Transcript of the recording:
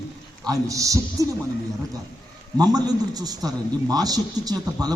ఆయన శక్తిని మనం ఎరగాలి. మమ్మల్ని ఎందుకు చూస్తారండి? మా శక్తి చేత బలం.